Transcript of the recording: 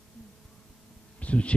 Succede.